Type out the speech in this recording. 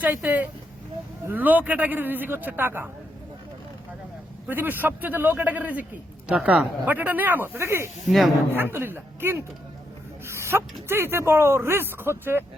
চাইতে লো ক্যাটাগরির রিজিক হচ্ছে টাকা। পৃথিবীর সবচেয়ে লো ক্যাটাগরির রিজিক কি? টাকা। বাট এটা নিয়ামত, এটা কি? নিয়ামত। আলহামদুলিল্লাহ। কিন্তু সবচেয়ে বড় রিস্ক হচ্ছে।